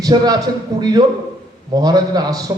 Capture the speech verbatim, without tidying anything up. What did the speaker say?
টিচাররা আছেন কুড়ি জন, মহারাজরা আশ্রম।